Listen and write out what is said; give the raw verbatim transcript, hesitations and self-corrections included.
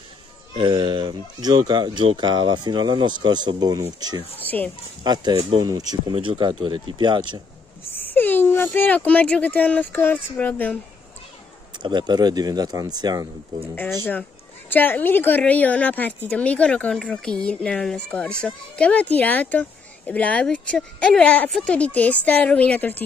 Eh, gioca, giocava fino all'anno scorso Bonucci. Sì. A te Bonucci come giocatore ti piace? Sì, ma però come ha giocato l'anno scorso proprio. Vabbè, però è diventato anziano Bonucci. Eh, lo so. Cioè, mi ricordo io una partita, mi ricordo contro chi l'anno scorso, che aveva tirato Vlahovic e lui ha fatto di testa e ha rovinato il tiro.